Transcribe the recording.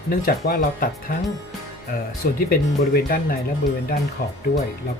เนื่องจากว่าเราตัดทั้ง ส่วนที่เป็นบริเวณด้านในและบริเวณด้านขอบด้วยเรา